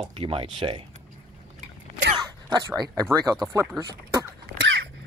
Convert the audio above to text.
You might say. That's right, I break out the flippers.